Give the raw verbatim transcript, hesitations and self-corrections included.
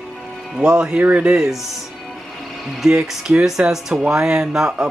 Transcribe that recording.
Well, here it is. The excuse as to why I am not